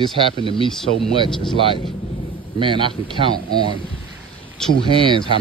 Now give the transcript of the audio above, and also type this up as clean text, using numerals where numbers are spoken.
This happened to me so much. It's like, man, I can count on two hands how